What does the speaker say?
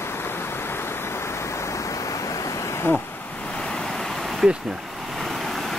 О, песня.